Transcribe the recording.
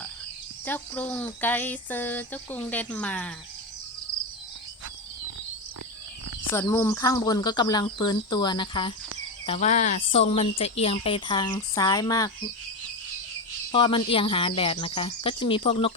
เจ้ากรุงไกเซอร์ เจ้ากรุงเดนมาร์ก ส่วนมุมข้างบนก็กำลังฟื้นตัวนะคะ แต่ว่าทรงมันจะเอียงไปทางซ้ายมาก พอมันเอียงหาแดดนะคะ ก็จะมีพวกนก